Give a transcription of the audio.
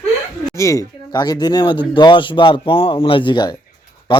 কি কাকি দিনের মধ্যে 10 বার মানে জিগায়।